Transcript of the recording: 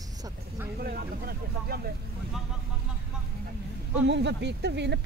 Sak. Umung va pik ta ve na.